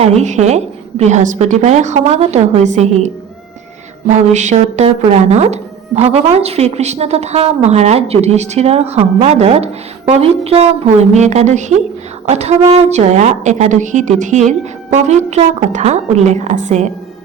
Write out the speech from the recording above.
তাৰিখে বৃহস্পতিবাৰে সমাগত হৈছেহি। ভৱিষ্যোত্তৰ পুৰাণত ভগৱান শ্ৰীকৃষ্ণ তথা মহাৰাজ যুধিষ্ঠিৰৰ সংবাদত পবিত্ৰ ভৌমী একাদশী অথবা জয়া একাদশী তিথিৰ পবিত্ৰ কথা উল্লেখ আছে।